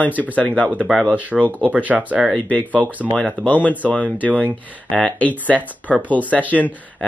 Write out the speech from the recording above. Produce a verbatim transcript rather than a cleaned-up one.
I'm supersetting that with the barbell shrug. Upper traps are a big focus of mine at the moment, so I'm doing uh, eight sets per pull session. Uh,